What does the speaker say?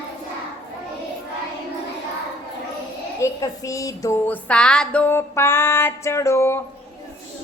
એક સીધો સાદો પાંચડો.